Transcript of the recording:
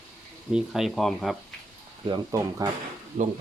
มีไข่พร้อมครับ เครื่องต้มครับ ลง